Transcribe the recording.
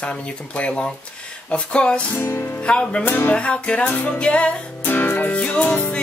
Time and you can play along. Of course, I remember, how could I forget how you feel?